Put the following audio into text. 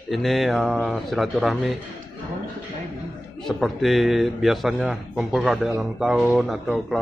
Ini silaturahmi seperti biasanya kumpul kalau ada ulang tahun atau kalau.